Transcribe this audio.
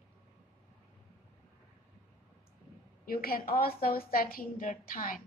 You can also setting the time.